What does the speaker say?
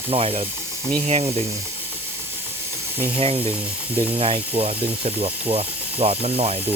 น้อยแล้วมีแฮงดึง มีแฮงดึง ดึงง่ายกว่า ดึงสะดวกกว่า หลอดมันน้อยดู